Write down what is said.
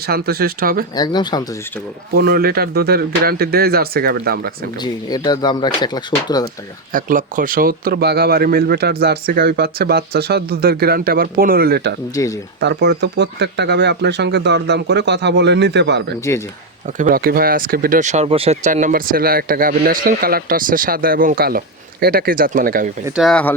শান্তশিষ্ট হবে? একদম শান্তশিষ্ট গরু। 15 লিটার দুধের গ্যারান্টি দিয়ে জার্সি গাবির দাম রাখছেন? জি, এটার দাম রাখছে 1,70,000 টাকা। 1,70,000 বাঘাবাড়ি মিল্কভিটার জার্সি গাবি পাচ্ছে বাচ্চা সহ, দুধের গ্যারান্টি আবার 15 লিটার। জি জি। তারপরে তো প্রত্যেকটা গাবি আপনার সঙ্গে দরদাম করে কথা বলে নিতে পারবে। জি জি। ওকে রকি ভাই, আজকে ভিডিওর সর্বশেষ 4 নম্বর ছেলে একটা গাবি নিয়ে আসলেন, কালারটা হচ্ছে সাদা এবং কালো। এটা কি জাত মানে গাবি ভাই? এটা।